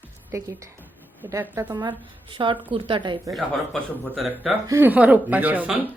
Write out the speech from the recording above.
Take it. এটা একটা তোমার শর্ট কুর্তা টাইপের। এটা হরপ্পা সভ্যতার একটা হরপ্পা নিদর্শন।